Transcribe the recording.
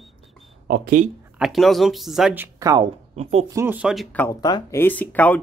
Ok? Aqui nós vamos precisar de cal, um pouquinho só de cal, tá? É esse cal.